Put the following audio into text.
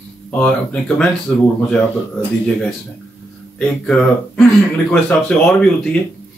और अपने कमेंट्स ज़रूर मुझे आप दीजिएगा। इसमें एक रिक्वेस्ट आपसे और भी होती है।